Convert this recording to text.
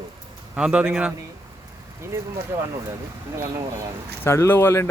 അതെന്താ അതിങ്ങനെ? ഇതിന്റെ ഇപ്പം കുറച്ച് വണ്ണമുള്ളൂ, അത് ഇതിന്റെ വണ്ണം കുറവാണ്. ചള്ള് പോലെ.